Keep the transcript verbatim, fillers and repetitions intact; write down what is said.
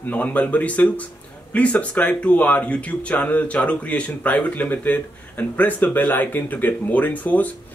Non-mulberry silks. Please subscribe to our YouTube channel Charu Creation Private Limited and press the bell icon to get more infos.